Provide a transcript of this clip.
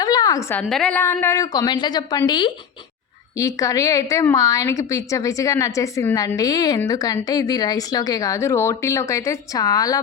Vlogs. అందరూ ఎలా ఉన్నారు కామెంట్లో చెప్పండి. ఈ కర్రీ అయితే మా ఆయనకి పిచ్చ పిచ్చిగా నచ్చేసిందండి. ఎందుకంటే ఇది రైస్లోకే కాదు, రోటీలోకి అయితే చాలా.